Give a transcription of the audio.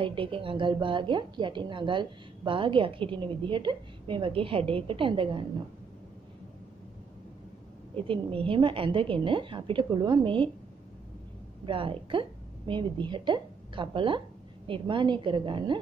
Side එකෙන් අඟල් භාගයක් යටින් අඟල් භාගයක් හිටින විදිහට මේ වගේ හැඩයකට ඇඳ ගන්නවා. ඉතින් මෙහෙම ඇඳගෙන අපිට පුළුවන් මේ බ්‍රා එක මේ විදිහට කපලා නිර්මාණය කරගන්න.